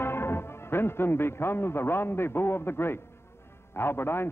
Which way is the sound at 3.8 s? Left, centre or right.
Left.